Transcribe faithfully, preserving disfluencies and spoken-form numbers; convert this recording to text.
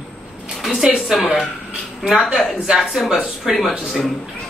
These taste similar. Not the exact same, but it's pretty much the same.